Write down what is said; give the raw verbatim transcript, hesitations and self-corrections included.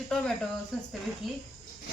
Tomato स्वस्त भेटली.